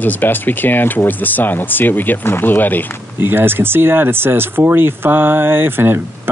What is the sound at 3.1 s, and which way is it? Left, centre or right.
Speech, right.